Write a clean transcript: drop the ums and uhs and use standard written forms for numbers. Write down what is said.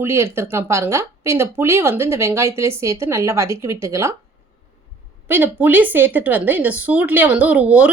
புளி எடுத்திருக்கேன் பாருங்கள். இப்போ இந்த புளியை வந்து இந்த வெங்காயத்திலே சேர்த்து நல்லா வதக்கி விட்டுக்கலாம். இப்போ இந்த புளி சேர்த்துட்டு வந்து இந்த சூட்லேயே வந்து ஒரு